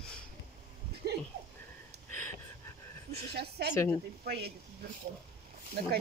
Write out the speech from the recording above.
Слушай, сейчас сядет и поедет верхом.